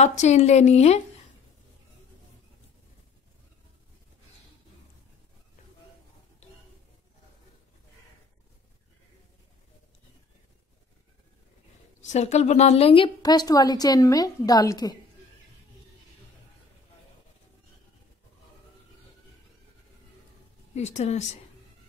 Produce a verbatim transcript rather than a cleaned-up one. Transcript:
सात चेन लेनी है। सर्कल बना लेंगे फर्स्ट वाली चेन में डाल के इस तरह से।